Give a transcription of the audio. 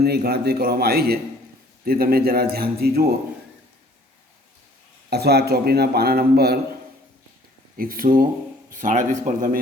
ગણતરી કરવામાં આવી છે, તે તમે જરા ધ્યાનથી જુઓ અથવા ચોપડીના પાના નંબર 137 પર તમે.